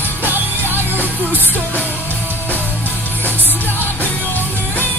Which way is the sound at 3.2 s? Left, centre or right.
Right.